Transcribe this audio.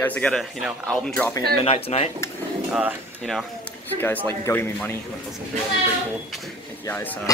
Guys, I got a, you know, album dropping at midnight tonight. You know, you guys like go give me money, like listen to it, that'd be pretty cool. Thank you guys.